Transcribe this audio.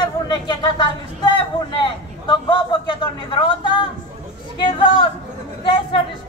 Και καταληστεύουνε τον κόπο και τον ιδρώτα. Σχεδόν 4